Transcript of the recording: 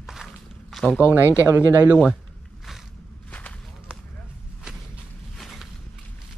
Còn con này treo lên trên đây luôn rồi.